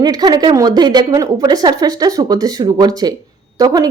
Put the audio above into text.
Minute খানেকের মধ্যেই দেখবেন উপরের সারফেসটা শুকোতে শুরু করছে। তখনই।